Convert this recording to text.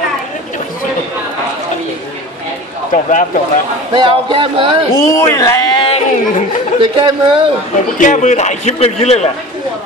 จบแล้วจบแล้ว ไม่เอาแก้มือ อุ้ยแรง จะแก้มือ ผมแก้มือถ่ายคลิปกันอย่างนี้เลยแหละ